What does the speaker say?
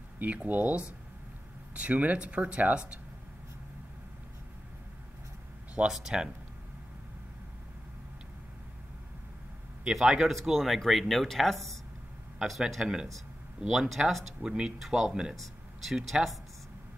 Equals 2 minutes per test plus 10. If I go to school and I grade no tests, I've spent 10 minutes. One test would be 12 minutes. Two tests,